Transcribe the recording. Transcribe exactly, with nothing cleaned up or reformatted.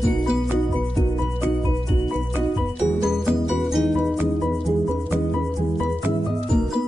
(no speech)